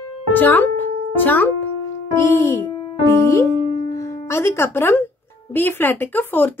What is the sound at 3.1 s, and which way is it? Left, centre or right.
Speech, left.